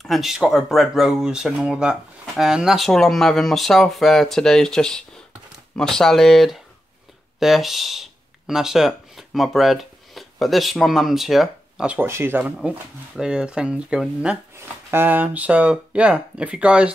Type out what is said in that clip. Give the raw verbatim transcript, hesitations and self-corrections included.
And she's got her bread rolls and all that. And that's all I'm having myself uh, today is just my salad, this, and that's it, my bread. But this is my mum's here. That's what she's having. Oh, the things going in there. Um, so, yeah, if you guys